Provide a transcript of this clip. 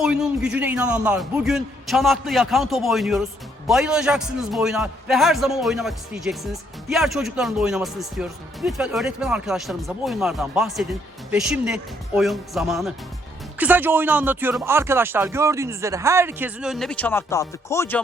Oyunun gücüne inananlar, bugün çanaklı yakan topu oynuyoruz. Bayılacaksınız bu oyuna ve her zaman oynamak isteyeceksiniz. Diğer çocukların da oynamasını istiyoruz. Lütfen öğretmen arkadaşlarımıza bu oyunlardan bahsedin ve şimdi oyun zamanı. Kısaca oyunu anlatıyorum. Arkadaşlar, gördüğünüz üzere herkesin önüne bir çanak dağıttık. Kocaman.